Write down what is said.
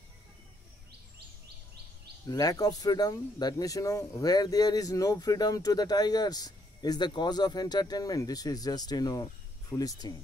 Lack of freedom, that means, where there is no freedom to the tigers is the cause of entertainment. This is just foolish thing.